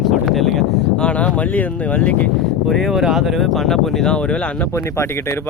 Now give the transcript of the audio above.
சொல்லிட்டு தெரியலங்க. ஆனால் மல்லிக்கு ஒரே ஒரு ஆதரவு இப்போ அன்னபூர்ணி தான். ஒருவேளை அன்னபூர்ணி பாட்டிக்கிட்ட இருப்பாங்க.